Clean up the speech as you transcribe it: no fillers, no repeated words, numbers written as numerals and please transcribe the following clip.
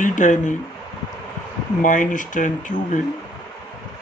Tan A minus tan cube A.